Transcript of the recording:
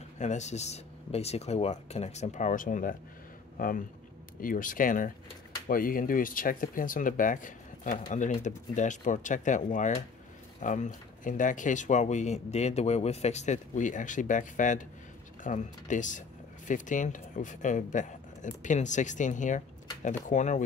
And this is basically what connects and powers on that your scanner. What you can do is check the pins on the back, underneath the dashboard, check that wire. In that case, what we did, the way we fixed it, we actually backfed this 15, pin 16 here at the corner.